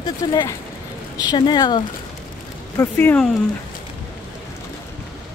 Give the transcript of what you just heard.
Chule Chanel perfume.